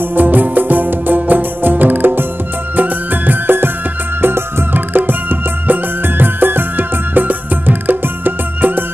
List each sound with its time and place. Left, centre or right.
0.1 s music: right